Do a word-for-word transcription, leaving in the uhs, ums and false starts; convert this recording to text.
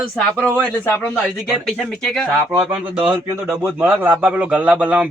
સાપરો હોય એટલે સાપરો તો આવી જગ્યાએ પૈસા મૂકે કે? સાપડો હોય પણ તો દસ રૂપિયાનો તો ડબ્બો જ મળે કે લાંબા પેલો ગલ્લા બલ્લામાં.